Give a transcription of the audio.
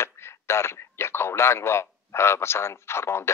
در یکاولنگ و مثلا فرمانده.